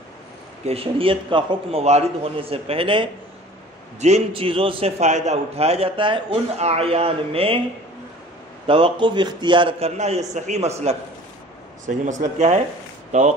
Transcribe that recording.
कि शरीयत का हुक्म वारिद होने से पहले जिन चीज़ों से फ़ायदा उठाया जाता है उन आयान में तवक्कुफ़ इख्तियार करना ये सही मसलक। सही मसलक क्या है?